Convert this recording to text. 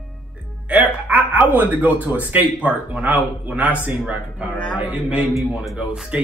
I wanted to go to a skate park when I seen Rocket Power. Like, it made me want to go skate.